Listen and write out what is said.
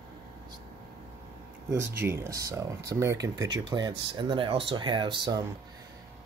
This genus. So it's American pitcher plants. And then I also have some